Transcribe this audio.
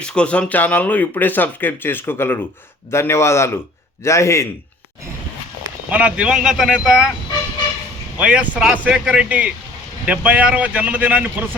కోసం ఛానల్ను ఇప్పుడే సబ్స్క్రైబ్ చేసుకోగలరు. ధన్యవాదాలు. జై హింద్. మన దివంగత నేత వైఎస్ రాజశేఖర రెడ్డి 76వ జన్మదినాన్ని.